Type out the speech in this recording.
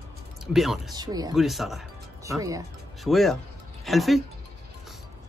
Be honest. شوية. قولي الصراحة. شوية. شوية. حلفي.